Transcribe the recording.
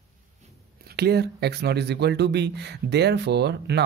Clear? X naught is equal to b. Therefore, now